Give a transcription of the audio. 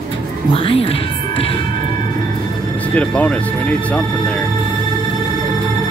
Wild. Let's get a bonus. We need something there.